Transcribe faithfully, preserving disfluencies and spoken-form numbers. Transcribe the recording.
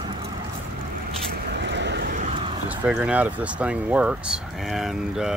Just figuring out if this thing works, and uh,